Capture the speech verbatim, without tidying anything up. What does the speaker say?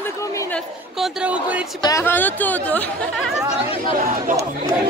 Com Minas contra o Curitiba. Gravando tudo.